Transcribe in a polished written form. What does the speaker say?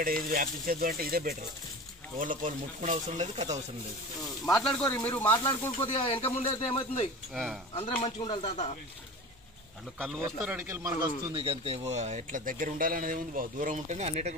ఏది వ్యాపించద్దు అంటే ఇదే బెటర్. వాళ్ళకు ముట్టుకునే అవసరం లేదు, కథ అవసరం లేదు. మాట్లాడుకోరు మీరు, మాట్లాడుకుని కొద్దిగా వెనక ముందు అయితే ఏమవుతుంది, అందరం మంచిగా ఉండాలి తాత. అట్లా కళ్ళు వస్తారు అడికెళ్ళి మనకు వస్తుంది అంతే. ఎట్లా దగ్గర ఉండాలనేది ఏముంది బాబు, దూరం ఉంటేనే అన్నిటికీ.